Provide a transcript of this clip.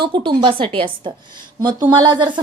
कुटुंबासाठी असतं. मग तुम्हाला जर